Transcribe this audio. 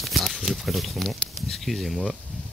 Ah, faut que je le prenne autrement. Excusez-moi.